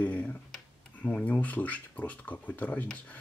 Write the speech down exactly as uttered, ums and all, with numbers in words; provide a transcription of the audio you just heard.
ну, не услышите просто какой-то разницы.